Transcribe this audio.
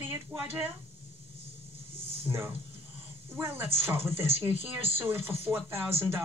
Idiot, Wardell? No. Well, let's start with this. You're here suing for $4,000.